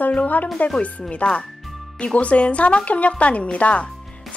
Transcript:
시설로 활용되고 있습니다. 이곳은 산학협력단입니다.